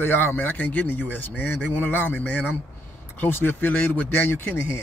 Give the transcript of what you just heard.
Say, oh man, I can't get in the U.S., man. They won't allow me, man. I'm closely affiliated with Daniel Kinahan.